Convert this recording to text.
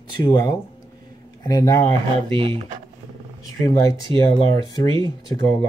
2L. And then now I have the Streamlight TLR3 to go